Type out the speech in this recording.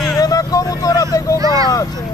Nemá komu to rategovat!